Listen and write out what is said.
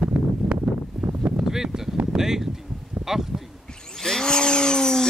20, 19, 18, 17,